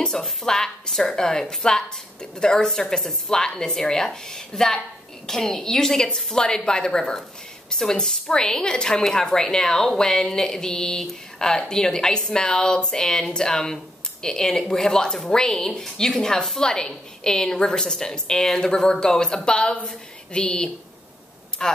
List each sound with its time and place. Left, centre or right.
0.0 s a woman's voice: centre